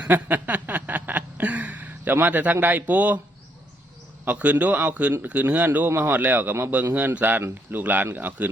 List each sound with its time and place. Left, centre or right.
0.1 s a sound: right
2.1 s speech: right
4.3 s speech: centre